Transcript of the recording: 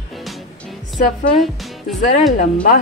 सफ़र ज़रा लंबा।